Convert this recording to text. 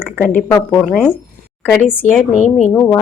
கண்டிப்பாக போடுறேன். கடைசியாக நெய் மீனும்.